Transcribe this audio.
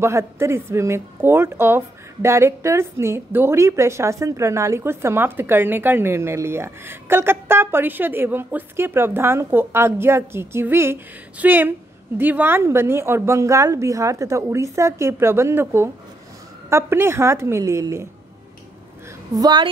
ईस्वी में court of directors ने दोहरी प्रशासन प्रणाली को समाप्त करने का निर्णय लिया। कलकत्ता परिषद एवं उसके प्रधान को आज्ञा की कि वे स्वयं दीवान बने और बंगाल, बिहार तथा उड़ीसा के प्रबंध को अपने हाथ में ले लें।